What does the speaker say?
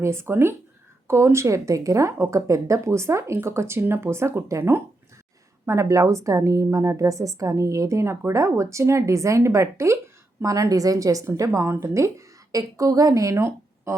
వేసుకొని cone shape దగ్గర ఒక పెద్ద పూస, ఇంకొక చిన్న పూస కుట్టాను. మన బ్లౌజ్ కానీ మన డ్రెస్సెస్ కానీ ఏదైనా కూడా వచ్చిన డిజైన్ని బట్టి మనం డిజైన్ చేసుకుంటే బాగుంటుంది. ఎక్కువగా నేను